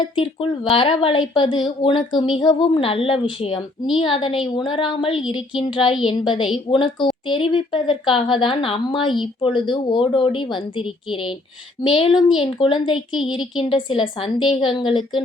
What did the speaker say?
இல்லத்திற்குள் வரவழைப்பது உனக்கு மிகவும் நல்ல விஷயம். நீ அதனை உணராமல் இருக்கின்றாய் என்பதை உனக்கு தெரிவிப்பதற்காக தான் அம்மா இப்பொழுது ஓடோடி வந்திருக்கிறேன். மேலும் என் குழந்தைக்கு இருக்கின்ற சில சந்தேகங்களுக்கு.